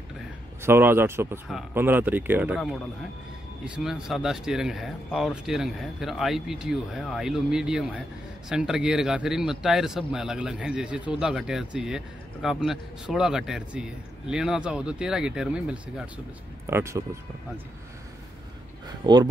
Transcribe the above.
है। स्वराज 855। हाँ। 15 तरीके का। 15 मॉडल है। इसमें सादा स्टीयरिंग है, पावर स्टीयरिंग है, फिर IPTO है, high low medium है, सेंटर गियर का। फिर इनमें टायर सब में अलग अलग हैं, जैसे 14 का टायर चाहिए तो आपने 16 का टायर चाहिए, लेना चाहो तो 13 के टायर में मिल सके 855। 855। हाँ जी। और।